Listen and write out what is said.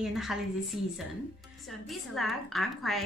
In the holiday season. So in this vlog, I'm quite